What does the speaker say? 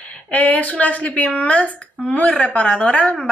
Es una sleeping mask muy reparadora.